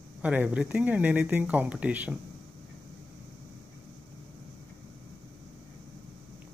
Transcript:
For everything and anything competition.